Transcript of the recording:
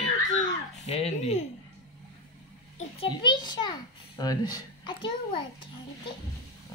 Candy. It's a pizza. Oh, this. I do want candy.